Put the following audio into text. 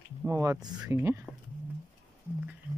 Молодцы.